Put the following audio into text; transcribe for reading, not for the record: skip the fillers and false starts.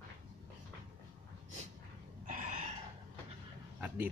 At dito.